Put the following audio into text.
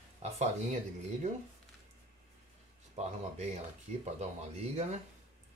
A farinha de milho. Esparrama bem ela aqui para dar uma liga, né?